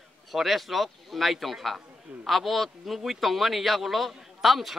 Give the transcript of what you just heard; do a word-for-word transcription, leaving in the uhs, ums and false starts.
Forest rok nai tongkha abo nugui tongmani yagulo tam.